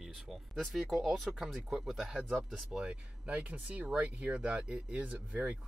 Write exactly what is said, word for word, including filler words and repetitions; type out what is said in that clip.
Useful. This vehicle also comes equipped with a heads-up display. Now you can see right here that it is very